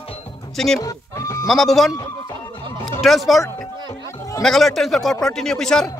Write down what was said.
Chingi Mama Bhuban Transport, Meghalaya Transport Cooperative ni officer.